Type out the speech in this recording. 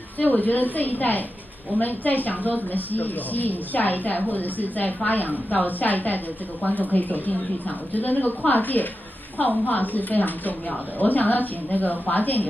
所以我觉得这一代我们在想说怎么吸引下一代，或者是在发扬到下一代的这个观众可以走进剧场，我觉得那个跨界、跨文化是非常重要的。我想要请那个华健也。